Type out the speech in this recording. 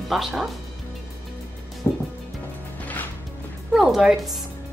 Butter, rolled oats,